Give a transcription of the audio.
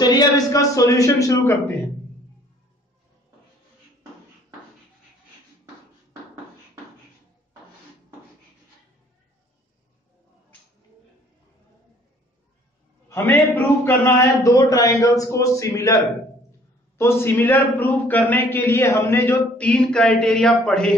चलिए अब इसका सॉल्यूशन शुरू करते हैं। हमें प्रूव करना है दो ट्रायंगल्स को सिमिलर। तो सिमिलर प्रूव करने के लिए हमने जो तीन क्राइटेरिया पढ़े।